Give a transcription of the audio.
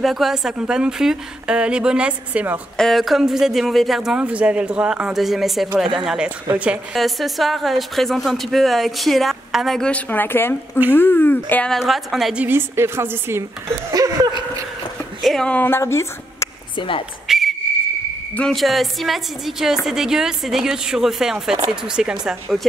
Pas quoi, ça compte pas non plus. Les boneless, c'est mort. Comme vous êtes des mauvais perdants, vous avez le droit à un deuxième essai pour la dernière lettre, ok? Ce soir, je présente un petit peu qui est là. À ma gauche, on a Clem. Et à ma droite, on a Dubis, le prince du slim. Et en arbitre, c'est Matt. Donc si Matt il dit que c'est dégueu, c'est dégueu, tu refais en fait, c'est tout, c'est comme ça, ok?